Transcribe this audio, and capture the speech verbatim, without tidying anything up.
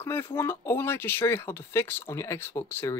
Welcome everyone, I would like to show you how to fix on your Xbox Series.